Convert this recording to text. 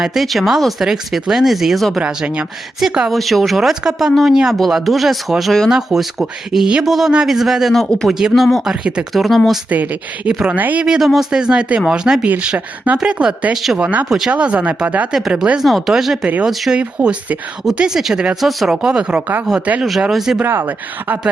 Знайти чимало старих світлин із її зображенням. Цікаво, що Ужгородська Паннонія була дуже схожою на Хустську, і її було навіть зведено у подібному архітектурному стилі. І про неї відомостей знайти можна більше. Наприклад, те, що вона почала занепадати приблизно у той же період, що і в Хусті. У 1940-х роках готель уже розібрали, а